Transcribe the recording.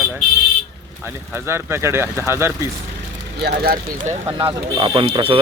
आणि 1000 पॅकेट आहे, 1000 पीस. ये 1000 पीस है, 50 रुपये. आपण प्रसाद.